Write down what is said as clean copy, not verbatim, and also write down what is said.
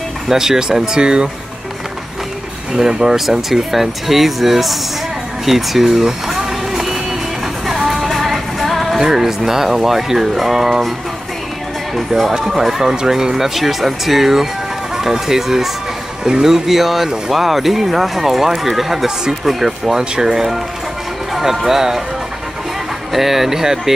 Nepteius M2, Minoboros M2, Phantasus P2. There is not a lot here. Here we go. I think my phone's ringing. Nepteius M2, Phantasus, Nubian. Wow, they do not have a lot here. They have the Super Grip launcher and have that. And they have